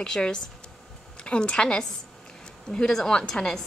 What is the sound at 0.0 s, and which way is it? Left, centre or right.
A woman's voice, centre.